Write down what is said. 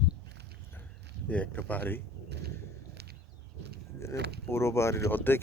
এই একটা বাড়ি, পুরো বাড়ির অর্ধেক।